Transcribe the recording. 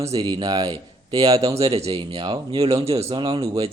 စေတီ၌ 131 ကြိမ်မြောက် မြို့လုံးကျွတ် ဆွမ်းလောင်းလှူပွဲ